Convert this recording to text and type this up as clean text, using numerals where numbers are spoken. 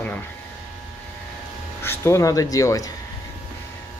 Что надо делать?